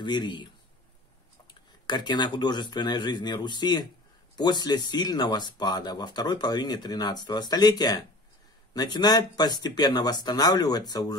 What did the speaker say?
Твери. Картина художественной жизни Руси после сильного спада во второй половине XIII столетия начинает постепенно восстанавливаться.